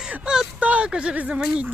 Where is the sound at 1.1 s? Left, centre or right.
Right.